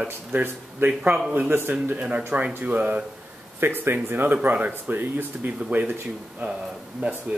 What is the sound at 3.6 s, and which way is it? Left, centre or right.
Speech, right.